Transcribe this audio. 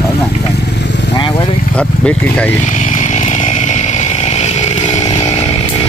Hết biết cái cây.